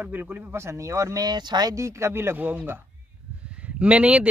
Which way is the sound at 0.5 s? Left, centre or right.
Right.